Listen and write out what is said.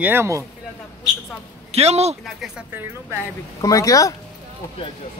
Emo? Filha da puta, só. Que, amor? E na terça-feira ele não bebe. Como é que é?